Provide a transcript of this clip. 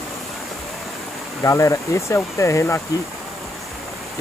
Galera, esse é o terreno aqui.